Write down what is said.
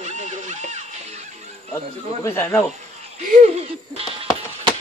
Comienza de nuevo.